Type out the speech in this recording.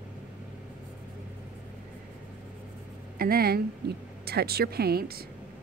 And then you touch your paint.